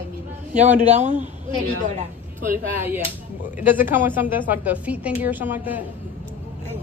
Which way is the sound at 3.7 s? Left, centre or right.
Centre.